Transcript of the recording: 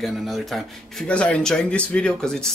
Again another time. If you guys are enjoying this video, because it's